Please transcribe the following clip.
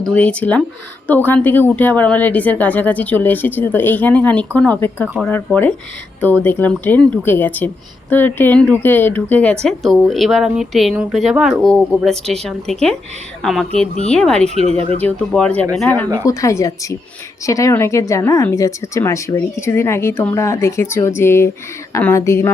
দূরেই ছিলাম। তো ওখান থেকে উঠে আবার আমরা লেডিসের কাছাকাছি চলে এসেছি। তো এইখানে খানিকক্ষণ অপেক্ষা করার পরে তো দেখলাম ট্রেন ঢুকে গেছে। তো ট্রেন ঢুকে ঢুকে গেছে। তো এবার আমি ট্রেন উঠে যাবো, আর ও গোবরা স্টেশন থেকে আমাকে দিয়ে বাড়ি ফিরে যাবে, যেহেতু বর যাবে না। আর আমি কোথায় যাচ্ছি সেটাই অনেকের জানা। আমি যাচ্ছি হচ্ছে মাসির বাড়ি। কিছুদিন আগেই তোমরা দেখেছো যে আমার দিদিমা।